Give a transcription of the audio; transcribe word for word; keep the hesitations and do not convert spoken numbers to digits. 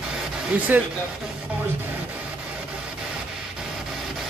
You said.